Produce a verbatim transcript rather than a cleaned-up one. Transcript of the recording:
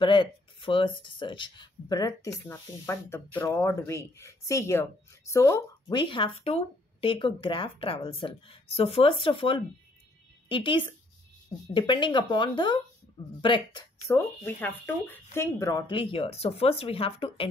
Breadth first search. Breadth is nothing but the broad way. See here. So we have to take a graph traversal. So first of all, it is depending upon the breadth. So we have to think broadly here. So first we have to